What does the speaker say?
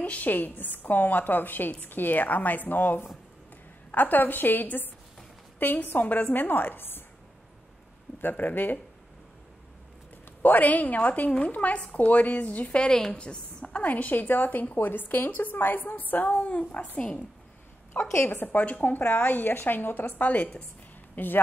Shades com a 12 Shades, que é a mais nova, a 12 Shades tem sombras menores. Dá pra ver? Porém, ela tem muito mais cores diferentes. A Nine Shades, ela tem cores quentes, mas não são assim. Ok, você pode comprar e achar em outras paletas. Já